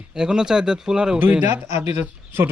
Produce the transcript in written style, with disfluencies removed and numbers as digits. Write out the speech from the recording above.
এখনো 4 দাঁত ফুল হারে দুই দাঁত আর দুই দাঁত ছোট।